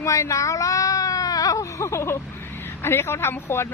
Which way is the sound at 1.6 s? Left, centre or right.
Left.